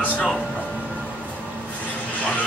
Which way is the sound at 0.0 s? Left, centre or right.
Left.